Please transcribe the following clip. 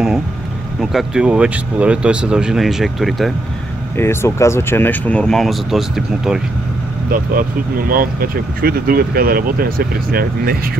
Но както Иво вече сподели, той се дължи на инжекторите и се оказва, че е нещо нормално за този тип мотори. Да, това е абсолютно нормално, така че ако чуете друга така да работи, не се притеснявайте, не е.